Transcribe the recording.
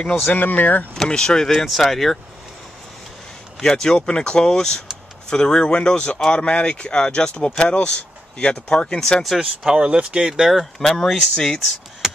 Signals in the mirror. Let me show you the inside here. You got the open and close for the rear windows, automatic adjustable pedals. You got the parking sensors, power lift gate there, memory seats.